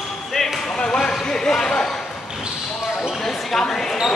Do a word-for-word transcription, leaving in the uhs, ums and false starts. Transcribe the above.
Six.